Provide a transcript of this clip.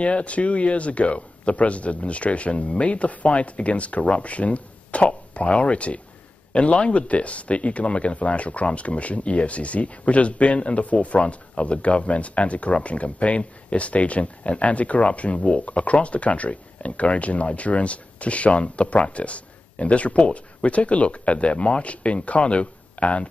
2 years ago, the present administration made the fight against corruption top priority. In line with this, the Economic and Financial Crimes Commission, EFCC, which has been in the forefront of the government's anti-corruption campaign, is staging an anti-corruption walk across the country, encouraging Nigerians to shun the practice. In this report, we take a look at their march in Kano and